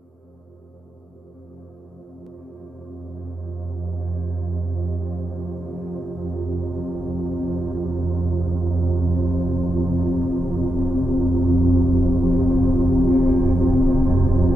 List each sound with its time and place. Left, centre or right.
5.0 s music: centre